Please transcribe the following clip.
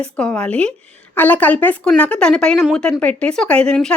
చేసుకోవాలి. అలా కలిపేసుకున్నాక దానిపైన మూతను పెట్టేసి ఒక 5 నిమిషాలు.